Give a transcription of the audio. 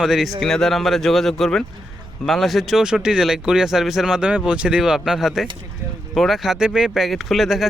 আমাদের স্ক্রিনে দেওয়া নাম্বারে যোগাযোগ করবেন। বাংলাদেশের 64 জেলায় কুরিয়ার সার্ভিসের মাধ্যমে পৌঁছে দিব আপনার হাতে। প্রোডাক্ট হাতে পেয়ে প্যাকেট খুলে দেখার।